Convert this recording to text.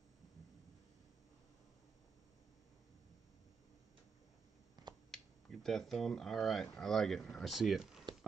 Get that thumb. All right, I like it. I see it.